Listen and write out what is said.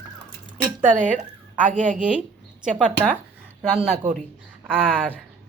ইফতারের আগে আগেই চেপাটা রান্না করি। আর।